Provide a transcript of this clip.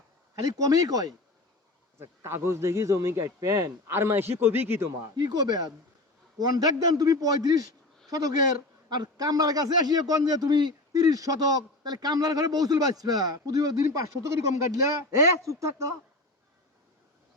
খালি কমই কয়। আচ্ছা, কাগজ দেখি জমি কাটবেন আর মাইসি কবি কি তোমার? কি করবে, কন্ট্যাক্ট দেন তুমি 35 শতকের, আর কামলার কাছে আসিয়ে কন যে তুমি 30 শতক, তাহলে কামলার ঘরে বউসুল বাঁচবা, প্রতিদিন 5 শতক করে কম কাটলে। এ চুপ থাক তো।